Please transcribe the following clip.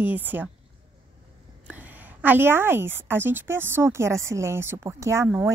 Aliás, a gente pensou que era silêncio, porque à noite.